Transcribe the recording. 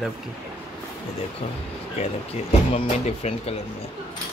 की ये देखो कैरव की एक mummy different colour में।